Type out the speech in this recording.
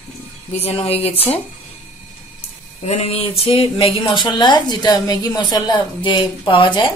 ভিজানো হয়ে গেছে। এখানে নিয়েছি ম্যাগি মশলা, যেটা ম্যাগি মশলা যে পাওয়া যায়।